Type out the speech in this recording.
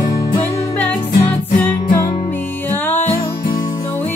When backs are turned on me, I'll know.